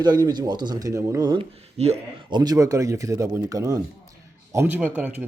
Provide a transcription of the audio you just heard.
회장님이 지금 어떤 상태냐면은 이 엄지발가락이 이렇게 되다 보니까는 엄지발가락 쪽에.